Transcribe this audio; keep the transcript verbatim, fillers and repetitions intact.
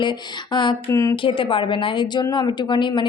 খেতে পারবে না। এর জন্য আমি একটুখানি মানে।